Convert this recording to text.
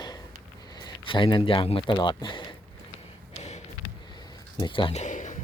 ใช้นันยางมาตลอด ในการ